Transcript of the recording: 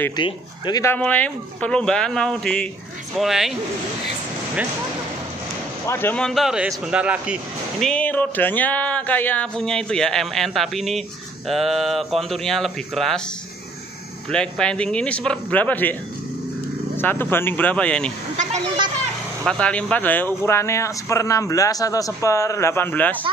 Yuk kita mulai perlombaan, mau dimulai. Ya. Oh, ada motor ya sebentar lagi. Ini rodanya kayak punya itu ya MN, tapi ini konturnya lebih keras. Black painting ini seper berapa, Dek? Satu banding berapa ya ini? 4 kali 4. 4 kali 4 lah ya, ukurannya seper 16 atau seper 18?